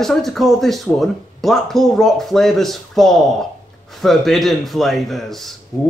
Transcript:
Decided to call this one Blackpool Rock Flavours 4 Forbidden Flavours.